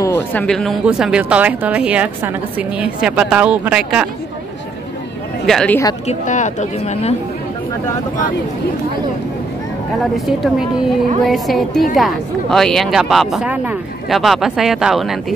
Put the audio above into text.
Sambil nunggu, sambil toleh-toleh ya ke sana ke sini. Siapa tahu mereka nggak lihat kita atau gimana. Kalau di situ di WC 3. Oh iya, nggak apa-apa. Di sana. Nggak apa-apa, saya tahu nanti.